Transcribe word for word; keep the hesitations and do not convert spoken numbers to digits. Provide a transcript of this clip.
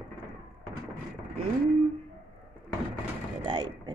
Hum. Peraí, peraí.